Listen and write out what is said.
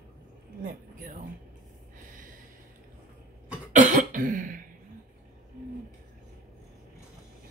There we go.